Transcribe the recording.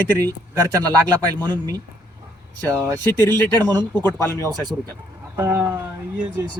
काहीतरी घरच्यांना लागला पाहिजे म्हणून मी शेती रिलेटेड म्हणून कुक्कुटपालन व्यवसाय सुरू केला. आता हे जे.